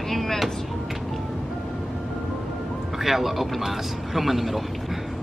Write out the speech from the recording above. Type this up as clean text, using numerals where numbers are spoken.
You missed. Okay, I'll open my eyes. Put them in the middle.